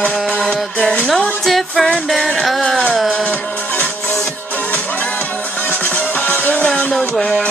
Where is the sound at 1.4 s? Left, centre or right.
Centre.